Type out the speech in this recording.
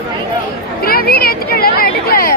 பிரியா வீடு எடுத்துட்டு நான் எடுக்கல.